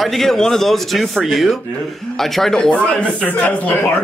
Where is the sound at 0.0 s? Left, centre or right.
Centre.